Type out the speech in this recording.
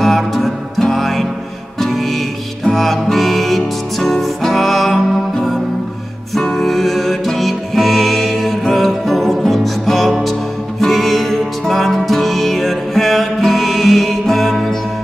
Garten dein, dich damit zu fangen. Für die Ehre, Hohn und Spott wird man dir hergeben.